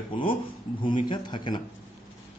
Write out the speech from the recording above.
কোনো ভূমিকা থাকে না।